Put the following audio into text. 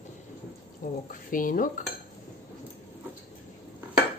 Ovog finog.